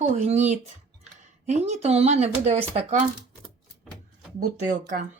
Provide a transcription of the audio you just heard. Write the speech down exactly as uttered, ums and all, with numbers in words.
Гніт. Гнітом у мене буде ось така бутилка.